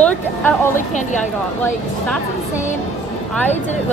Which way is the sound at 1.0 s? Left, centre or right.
Left.